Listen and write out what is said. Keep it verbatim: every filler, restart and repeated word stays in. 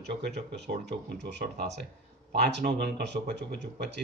ચોકે ચોકે સોળ, ચોકું ચોસઠ થશે. પાંચનો ઘન કરશો, પચું પચું પચીસ.